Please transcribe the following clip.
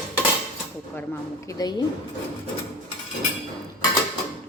કુકરમાં મૂકી દઈએ.